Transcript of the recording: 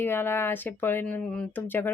मला असे पळून तुमच्याकडे.